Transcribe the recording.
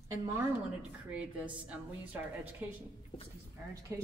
And Maren wanted to create this. We used our education.